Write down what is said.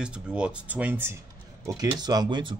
To be what? 20. Okay, so I'm going to